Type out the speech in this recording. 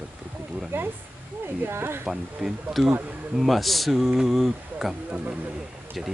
Perkuburan di depan pintu masuk kampung ini. Jadi.